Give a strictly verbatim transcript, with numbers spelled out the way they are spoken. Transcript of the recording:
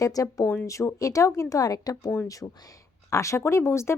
একটা পঞ্চু, এটাও কিন্তু আরেকটা পঞ্চু। আশা করি বুঝতে।